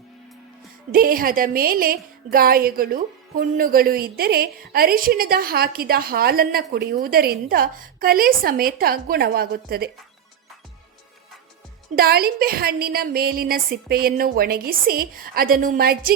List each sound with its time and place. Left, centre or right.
0.9 s a woman's voice: right
11.9 s a woman's voice: right